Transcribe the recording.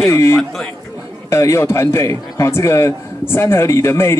对于也有团队，好，这个三和里的魅力。